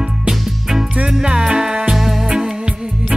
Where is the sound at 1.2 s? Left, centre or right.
Right.